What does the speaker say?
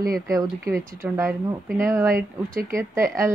ഒക്കെ ഒതുക്കി വെച്ചിട്ടുണ്ടായിരുന്നു. പിന്നെ ഉച്ചക്കത്തെ.